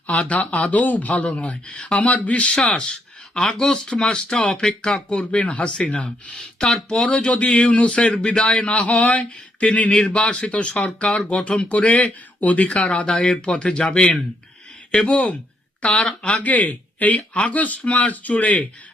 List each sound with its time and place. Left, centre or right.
0.1 s speech: left
2.7 s a sound: left
4.0 s speech: left
5.0 s speech: left
7.1 s speech: left
13.1 s speech: left
14.9 s speech: left
16.5 s speech: left